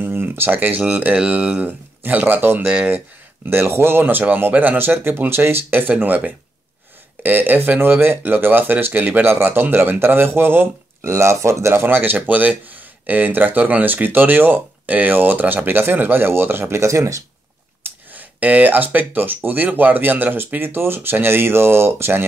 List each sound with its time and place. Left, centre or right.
0.0 s speech: right
1.1 s speech: right
2.6 s speech: right
3.4 s speech: right
11.1 s speech: right
11.7 s speech: right
16.8 s speech: right
18.1 s speech: right